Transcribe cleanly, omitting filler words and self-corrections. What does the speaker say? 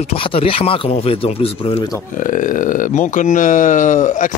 حتى الريحة معكم en fait en plus première mi-temps. ممكن أكثر.